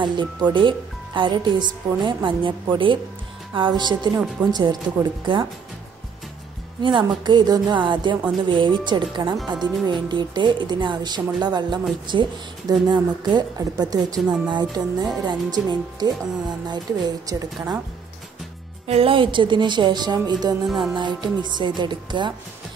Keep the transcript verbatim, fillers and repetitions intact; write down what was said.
മല്ലിപ്പൊടി, അര ടീസ്പൂണ് മഞ്ഞൾപ്പൊടി, ആവശ്യത്തിന് ഉപ്പും ചേർത്ത് കൊടുക്കുക. ഇനി നമുക്ക് ഇതൊന്ന് ആദ്യം ഒന്ന് വേവിച്ചെടുക്കണം. അതിന് വേണ്ടിയിട്ട് ഇതിനാവശ്യമുള്ള വെള്ളമൊഴിച്ച് ഇതൊന്ന് നമുക്ക് അടുപ്പത്ത് വെച്ച് നന്നായിട്ടൊന്ന് ഒരു അഞ്ച് മിനിറ്റ് ഒന്ന് നന്നായിട്ട് വേവിച്ചെടുക്കണം. വെള്ളം ഒഴിച്ചതിന് ശേഷം ഇതൊന്ന് നന്നായിട്ട് മിക്സ് ചെയ്തെടുക്കുക.